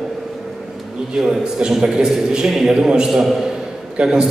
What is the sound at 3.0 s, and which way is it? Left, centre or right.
Speech, centre.